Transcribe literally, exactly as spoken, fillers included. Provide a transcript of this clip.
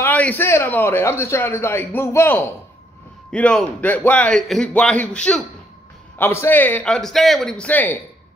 I ain't saying I'm all that. I'm just trying to like move on. You know, that why he, why he was shooting. I'm saying, I understand what he was saying.